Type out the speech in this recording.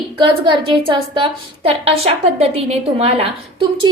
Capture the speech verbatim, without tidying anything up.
तितकंच गरजेचं असतं. तर अशा पद्धतीने तुम्हाला तुमची.